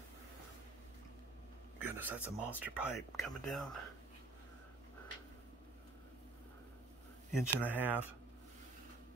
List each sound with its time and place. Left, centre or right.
1.8 s a sound: centre
2.1 s speech: centre
2.5 s speech: centre
7.3 s speech: centre
7.7 s speech: centre